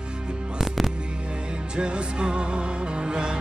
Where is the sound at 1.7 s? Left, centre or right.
Right.